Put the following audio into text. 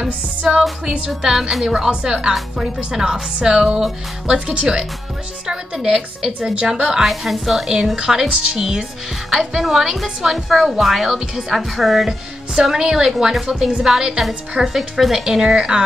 I'm so pleased with them, and they were also at 40% off, so let's get to it. Let's just start with the NYX. It's a jumbo eye pencil in Cottage Cheese. I've been wanting this one for a while because I've heard so many like wonderful things about it, that it's perfect for the inner